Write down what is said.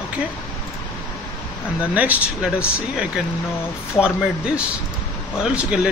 Okay, and the next, let us see, I can format this, or else you can let